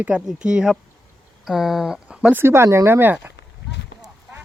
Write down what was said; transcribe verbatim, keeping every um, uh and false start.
พิกัดอีกทีครับ อ่ามันซื้อบ้านอย่างนะแม่